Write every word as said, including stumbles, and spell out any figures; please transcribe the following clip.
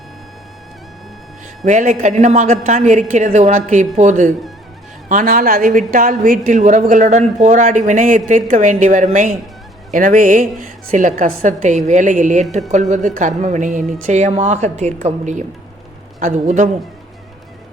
வேலை கடினமாகத்தான் இருக்கிறது உனக்கு இப்போது. ஆனால் அதை விட்டால் வீட்டில் உறவுகளுடன் போராடி வினையை தீர்க்க வேண்டி வருமே. எனவே சில கஷ்டத்தை வேலையில் ஏற்றுக்கொள்வது கர்ம வினையை நிச்சயமாக தீர்க்க முடியும். அது உதவும்.